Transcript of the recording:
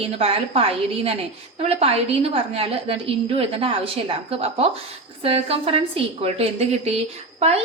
എന്ന് പറഞ്ഞാൽ pi D തന്നെ. നമ്മൾ പൈ ഡി എന്ന് പറഞ്ഞാൽ ഇൻറ്റു എഴുതേണ്ട ആവശ്യമില്ല നമുക്ക്. അപ്പോൾ circumference equal to എന്ത് കിട്ടി? പൈ.